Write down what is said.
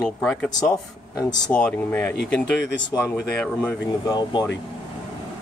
Brackets off and sliding them out. You can do this one without removing the valve body.